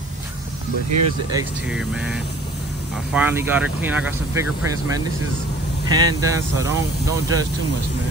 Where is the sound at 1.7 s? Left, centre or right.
Centre.